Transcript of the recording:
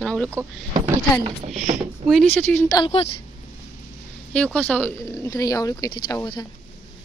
አውልቆ የታለ? ወይኔ ሴትዮቱን ጣልኳት። ይሄ ኳስ እንትን አውልቆ የተጫወተ ነው።